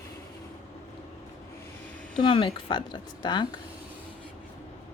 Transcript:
Tu mamy kwadrat, tak?